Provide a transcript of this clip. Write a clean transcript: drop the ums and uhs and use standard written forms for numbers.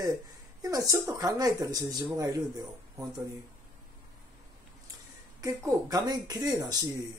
今ちょっと考えたりする自分がいるんだよ、本当に。結構画面綺麗だし。